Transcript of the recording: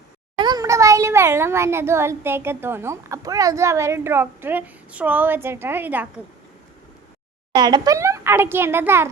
നമ്മുടെ വായിൽ വെള്ളം വന്നതുപോലത്തേക്ക് തോന്നും. അപ്പോഴത് അവർ ഡോക്ടർ സ്ട്രോ വെച്ചിട്ട് ഇതാക്കും. കടപ്പെല്ലാം അടയ്ക്കേണ്ടത്.